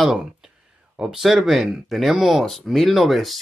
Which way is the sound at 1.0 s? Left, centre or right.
Centre.